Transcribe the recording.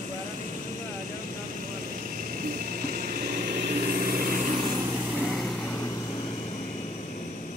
दोबारा नहीं बोलूँगा, आ जाओ शाम को वहाँ पे।